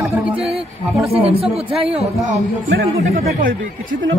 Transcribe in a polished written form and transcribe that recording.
କିଛି କୌଣସି ଜିନିଷ ବୁଝା ହିଁ ହଉନି। ମ୍ୟାଡ଼ାମ, ଗୋଟେ କଥା କହିବି, କିଛି ଦିନ।